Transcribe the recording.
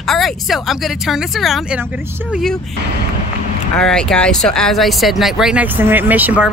All right, so I'm gonna turn this around and I'm gonna show you. All right, guys, so as I said, right next to Mission.